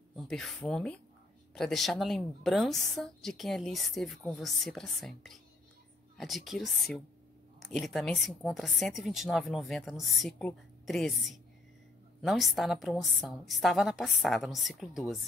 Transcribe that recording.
Um perfume para deixar na lembrança de quem ali esteve com você para sempre. Adquira o seu. Ele também se encontra R$ 129,90 no ciclo 13. Não está na promoção, estava na passada, no ciclo 12.